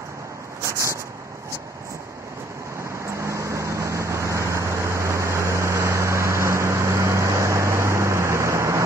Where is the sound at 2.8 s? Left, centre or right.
Right.